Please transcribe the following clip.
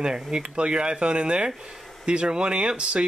There, you can plug your iPhone in there. These are 1 amp, so you